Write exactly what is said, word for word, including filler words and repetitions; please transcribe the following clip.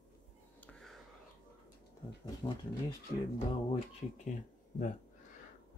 Так, посмотрим, есть ли доводчики. Да.